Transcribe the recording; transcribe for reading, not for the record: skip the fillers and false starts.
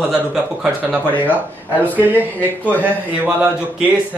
रुपये आपको खर्च करना पड़ेगा। एंड उसके लिए एक तो है ये वाला जो केस।